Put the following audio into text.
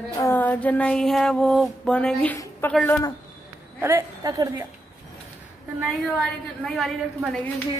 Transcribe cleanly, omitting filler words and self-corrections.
जो नई है वो बनेगी, पकड़ लो ना, अरे क्या कर दिया। तो नई वाली लिफ्ट बनेगी।